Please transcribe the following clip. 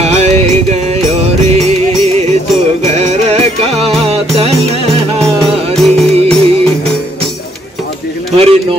आए गयो रे सुगर का तनहारी। हरि।